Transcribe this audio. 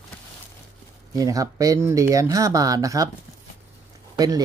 นี่นะครับเป็นเหรียญ5 บาทนะครับ เป็นเหรียญ